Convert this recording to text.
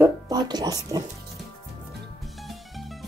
Պատրաստ է։